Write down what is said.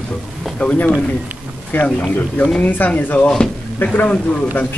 그러니까 왜냐면 그냥 영상에서 백그라운드랑.